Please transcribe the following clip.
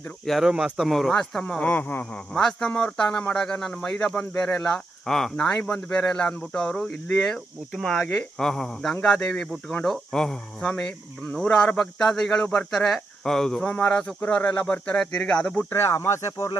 ಯಾರೋ ಮಾಸ್ತಮ್ಮ ಅವರು. ಮಾಸ್ತಮ್ಮ ಅವರು. ಹಾ ಹಾ ಹಾ ಮಾಸ್ತಮ್ಮ ಅವ್ರು ತಾನ ಮಾಡಾಗ ನನ್ನ ಮೈದ ಬಂದ್ ಬೇರೆ ಇಲ್ಲ, ನಾಯಿ ಬಂದ್ ಬೇರೆ ಇಲ್ಲ ಅಂದ್ಬಿಟ್ಟು ಅವರು ಇಲ್ಲಿಯೇ ಉತ್ತಮ ಆಗಿ ಗಂಗಾದೇವಿ ಬಿಟ್ಕೊಂಡು ಸ್ವಾಮಿ ನೂರಾರು ಭಕ್ತಾದಿಗಳು ಬರ್ತಾರೆ. ಸೋಮವಾರ ಶುಕ್ರವಾರ ಎಲ್ಲ ಬರ್ತಾರೆ. ತಿರ್ಗಿ ಅದು ಬಿಟ್ರೆ ಅಮಾಸೆ ಪೌರ್ಣಮಿ.